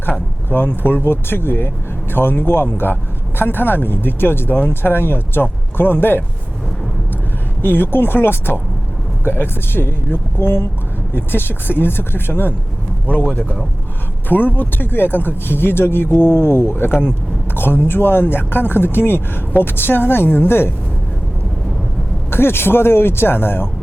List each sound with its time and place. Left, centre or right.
0.5 s speech: left
7.6 s a man's voice: left
22.3 s speech: left